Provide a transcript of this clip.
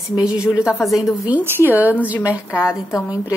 Esse mês de julho está fazendo 20 anos de mercado, então uma empresa